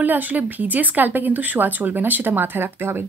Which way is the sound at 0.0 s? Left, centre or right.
Right.